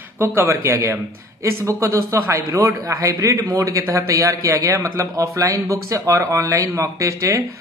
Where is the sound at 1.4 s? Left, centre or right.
Right.